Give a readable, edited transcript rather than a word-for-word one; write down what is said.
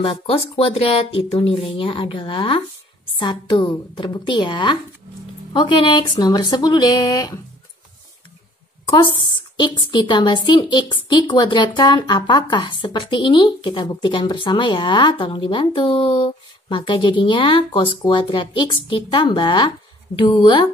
Cos kuadrat itu nilainya adalah 1. Terbukti ya. Oke, next, nomor 10 deh. Cos X ditambah sin X dikuadratkan, apakah seperti ini? Kita buktikan bersama ya, tolong dibantu. Maka jadinya cos kuadrat X ditambah 2